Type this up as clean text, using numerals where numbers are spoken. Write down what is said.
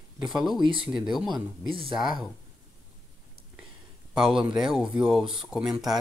Ele falou isso, entendeu, mano? Bizarro. Paulo André ouviu aos comentários.